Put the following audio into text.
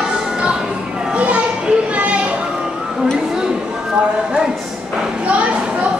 Oh, really? Thanks.